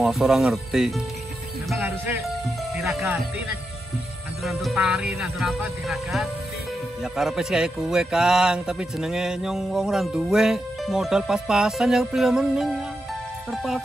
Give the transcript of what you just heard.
Masa ora ngerti. Memang harusnya diragati nek nandur-nandur pari, nandur apa diragati. Ya karepe sih kaya kuwe, Kang, tapi jenenge nyong wong ora duwe modal pas-pasan ya priwe mening ya. Terpaksa.